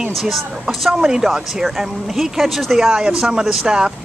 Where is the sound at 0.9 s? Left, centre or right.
Centre.